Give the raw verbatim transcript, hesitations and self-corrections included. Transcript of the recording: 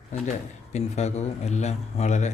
അതിന്റെ പിൻഭാഗവും എല്ലാം വളരെ.